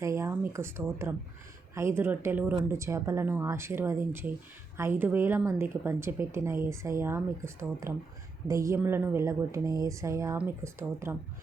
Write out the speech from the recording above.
మీకు స్తోత్రం. 5 రొట్టెలు 2 చేపలను ఆశీర్వదించి 5,000 మందికి పంచిపెట్టిన యేసయ్యా మీకు స్తోత్రం. దెయ్యములను వెళ్ళగొట్టిన యేసయ్యా మీకు స్తోత్రం.